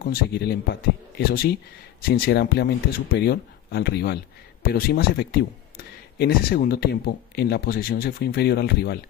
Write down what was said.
Conseguir el empate, eso sí, sin ser ampliamente superior al rival, pero sí más efectivo. En ese segundo tiempo, en la posesión se fue inferior al rival.